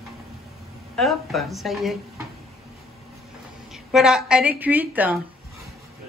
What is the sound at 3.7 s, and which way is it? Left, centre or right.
A woman's voice, centre.